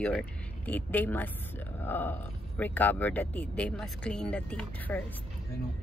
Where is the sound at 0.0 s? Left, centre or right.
Centre.